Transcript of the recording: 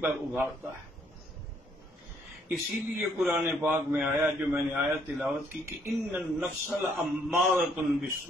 पर उभारता है। इसीलिए कुरान पाक में आया, जो मैंने आयत तिलावत की, कि इन नफ्स अम्मारतुन बिस्सू।